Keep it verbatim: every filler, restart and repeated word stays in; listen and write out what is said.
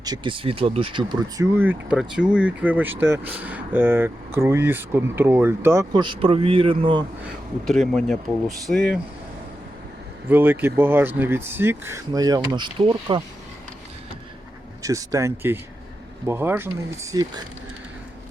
Датчики світла, дощу працюють, працюють, вибачте. Е, Круїз-контроль також провірено, утримання полоси. Великий багажний відсік, наявна шторка, чистенький багажний відсік.